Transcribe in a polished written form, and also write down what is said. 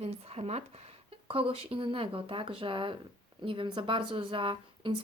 Schemat kogoś innego, tak, że nie wiem, za bardzo.